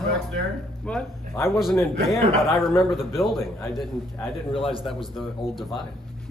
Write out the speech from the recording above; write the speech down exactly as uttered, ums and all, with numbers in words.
Darren? What? I wasn't in band, but I remember the building. I didn't. I didn't realize that was the old Divide.